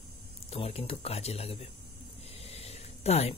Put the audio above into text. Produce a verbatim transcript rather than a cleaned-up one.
তোমার কিন্তু কাজে লাগবে। তাই।